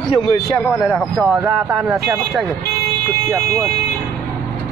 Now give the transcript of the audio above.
Nhiều người xem các bạn này là học trò ra tan ra xem bức tranh này, cực đẹp luôn.